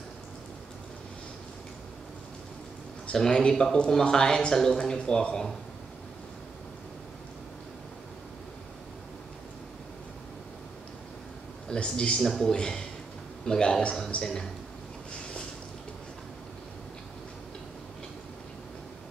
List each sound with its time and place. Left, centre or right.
3.1 s speech: centre
11.7 s speech: left
12.2 s speech: centre